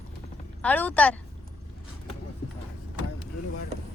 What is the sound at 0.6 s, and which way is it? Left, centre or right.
Speech, centre.